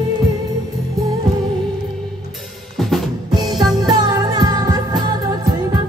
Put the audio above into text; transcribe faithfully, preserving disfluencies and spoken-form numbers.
이 정도로 나왔어도.